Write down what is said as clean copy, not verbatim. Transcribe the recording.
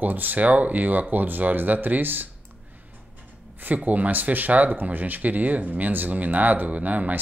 Cor do céu e a cor dos olhos da atriz. Ficou mais fechado, como a gente queria, menos iluminado, né, mais